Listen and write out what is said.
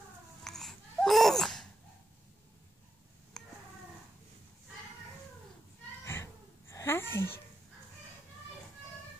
Hi.